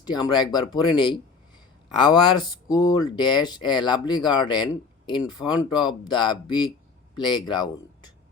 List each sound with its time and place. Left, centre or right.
0.0 s speech: centre